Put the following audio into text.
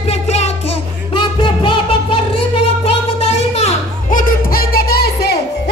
Peke yake. Mwambie Baba, karibu wa kwangu daima, unitengeneze.